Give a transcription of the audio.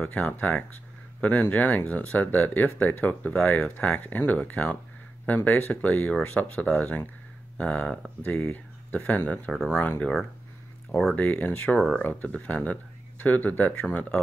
Account tax. But in Jennings, it said that if they took the value of tax into account, then basically you are subsidizing the defendant or the wrongdoer or the insurer of the defendant to the detriment of